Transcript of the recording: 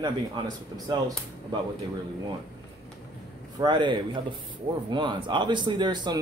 Not being honest with themselves about what they really want. Friday, we have the Four of Wands. Obviously, there's some